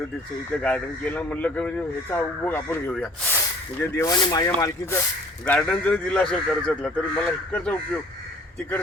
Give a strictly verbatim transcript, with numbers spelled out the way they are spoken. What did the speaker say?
तिथे इथे गार्डन केलं. म्हणलं की म्हणजे ह्याचा उपभोग आपण घेऊया. म्हणजे देवाने माझ्या मालकीचं गार्डन जरी दिलं असेल कर्जतला, तरी मला इकडचा उपयोग तिकडचा.